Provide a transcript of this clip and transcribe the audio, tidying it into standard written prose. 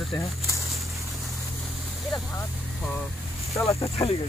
देते हैं। हाँ चल अच्छा चली गई।